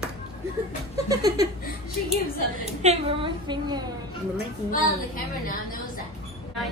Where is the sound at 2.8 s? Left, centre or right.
Right.